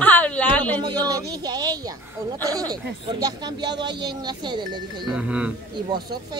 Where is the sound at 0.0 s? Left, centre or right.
Centre.